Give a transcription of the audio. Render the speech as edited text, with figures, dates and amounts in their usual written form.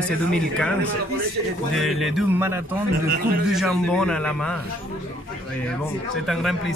C'est 2015, les deux marathons de Coupe du Jambon à la main. Et bon, c'est un grand plaisir.